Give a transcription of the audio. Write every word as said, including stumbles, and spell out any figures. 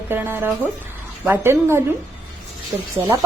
करणार आहोत वाटण घालून. तर चला.